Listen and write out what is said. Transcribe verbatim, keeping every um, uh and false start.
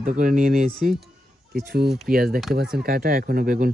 করে নিয়ে নিয়েছি কিছু পেঁয়াজ, দেখতে পাচ্ছেন কাটা, এখনো বেগুন।